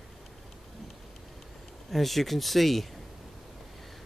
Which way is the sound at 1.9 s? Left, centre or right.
Centre.